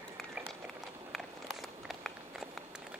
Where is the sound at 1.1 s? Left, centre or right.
Centre.